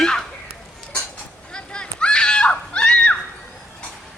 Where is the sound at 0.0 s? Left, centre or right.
Centre.